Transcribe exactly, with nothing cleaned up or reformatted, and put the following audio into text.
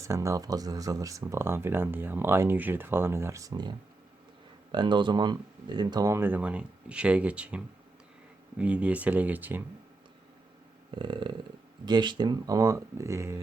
Daha fazla hız alırsın falan filan diye ama aynı ücreti falan ödersin diye. Ben de o zaman dedim tamam dedim, hani şeye geçeyim. V D S L'e geçeyim. Ee, geçtim ama e,